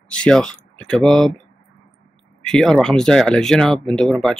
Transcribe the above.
سياخ الكباب شي 4-5 دقايق على الجنب، بندورهم بعد.